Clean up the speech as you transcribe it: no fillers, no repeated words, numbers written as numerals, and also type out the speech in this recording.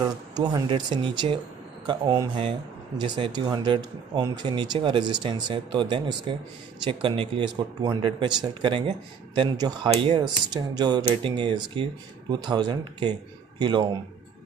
200 से नीचे का ओम है, जैसे 200 ओम से नीचे का रेजिस्टेंस है, तो then इसके चेक करने के लिए इसको 200 पे सेट करेंगे। Then जो हाईएस्ट जो रेटिंग है इसकी 2000 के किलो ओम।